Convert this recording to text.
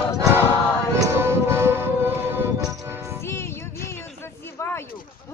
Сію, вію, засіваю.